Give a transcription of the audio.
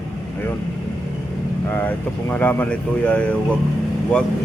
Ayun. Ito pong halaman ito ay wag.